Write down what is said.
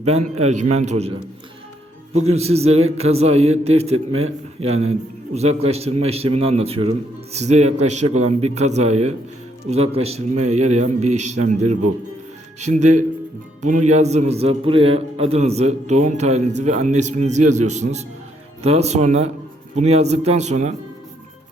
Ben Ercüment Hoca. Bugün sizlere kazayı deftetme, yani uzaklaştırma işlemini anlatıyorum. Size yaklaşacak olan bir kazayı uzaklaştırmaya yarayan bir işlemdir bu. Şimdi bunu yazdığımızda buraya adınızı, doğum tarihinizi ve anne isminizi yazıyorsunuz. Daha sonra bunu yazdıktan sonra